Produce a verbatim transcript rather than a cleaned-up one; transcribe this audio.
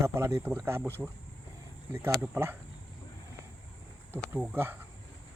Pala dito mga kaabos, oh. Delikado pala. Tortuga.